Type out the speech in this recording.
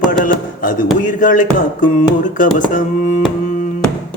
படலம், அது உயிர்களை காக்கும் ஒரு கவசம்.